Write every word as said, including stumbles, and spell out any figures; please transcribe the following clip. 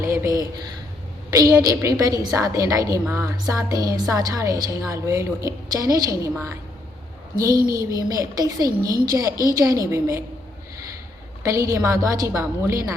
လည်းပဲပရိယတ္တိပရိပတ်တိစာသင်တိုက်တွေမှာစာသင်စာချတဲ့အချိန်ကလွဲလို့ကျန်တဲ့ချိန်တွေမှာငြိမ်နေပေမဲ့တိတ်ဆိတ်ငြိမ်းချမ်းအေးချမ်းနေပေမဲ့ဗလီတွေမှာသွားကြည့်ပါမိုးလင်းတာ။